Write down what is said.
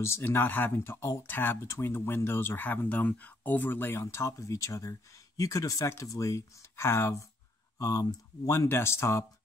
And not having to alt-tab between the windows or having them overlay on top of each other, you could effectively have one desktop.